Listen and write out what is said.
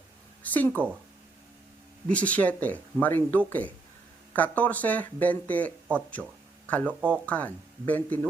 5, 17, Marinduque, 14, 28, Caloocan, 29.